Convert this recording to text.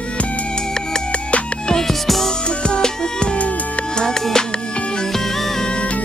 Won't you smoke a blunt with me again?